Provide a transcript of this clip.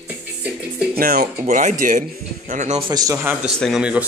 Now, what I did, I don't know if I still have this thing. Let me go.